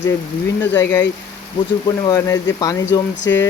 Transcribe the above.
যে বিভিন্ন জায়গায় প্রচুর পরিমাণে যে পানি জমছে।